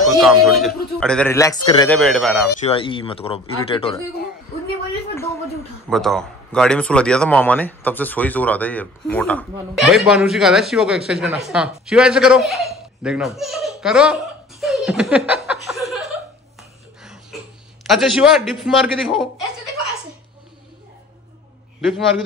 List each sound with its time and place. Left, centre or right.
0.0 s a man's voice: centre
2.0 s a man's voice: centre
2.6 s a man's voice: centre
5.1 s a sound: centre
5.9 s a man's voice: centre
14.6 s laughter: centre
17.0 s a sound: centre
17.8 s a man's voice: centre